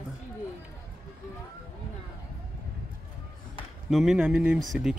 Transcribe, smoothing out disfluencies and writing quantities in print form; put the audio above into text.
Nɔ, mi na mi nem Sidiki.